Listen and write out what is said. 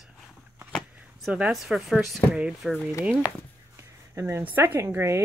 So that's for first grade for reading. And then second grade.